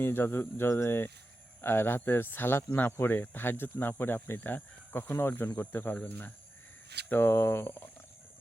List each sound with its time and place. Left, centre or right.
0.0 s speech: left
7.1 s speech: left